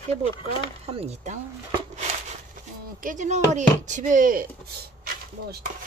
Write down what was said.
해볼까 합니다. 깨진항아리 집에 뭐.